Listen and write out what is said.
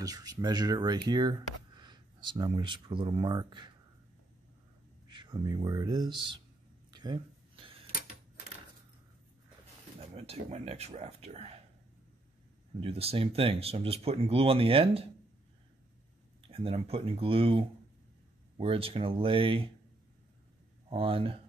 Just measured it right here. So now I'm going to just put a little mark showing me where it is. Okay. And I'm going to take my next rafter and do the same thing. So I'm just putting glue on the end, and then I'm putting glue where it's going to lay on.